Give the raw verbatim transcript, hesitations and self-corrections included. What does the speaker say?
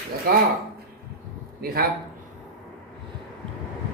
แล้วก็ นี่ครับ